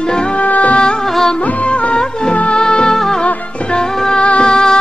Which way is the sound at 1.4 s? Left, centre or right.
Left.